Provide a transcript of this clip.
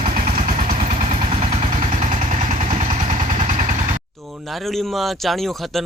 તો નારળીમાં ચાણીઓ ખાતર.